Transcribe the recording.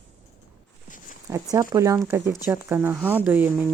А ця полянка, дівчатка, нагадує мені.